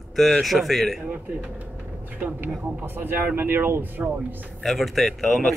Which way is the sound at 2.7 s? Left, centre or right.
Right.